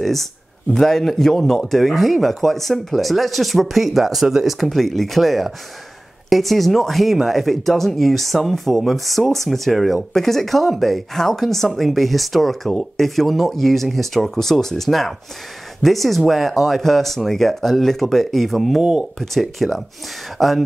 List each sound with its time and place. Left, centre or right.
0.0 s a man's voice: centre
18.8 s speech: centre
19.1 s speech: centre